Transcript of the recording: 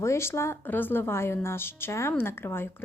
Вийшла, розливаю наш джем, накриваю.